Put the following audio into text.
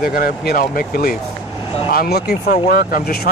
They're going to, make me leave. I'm looking for work. I'm just trying.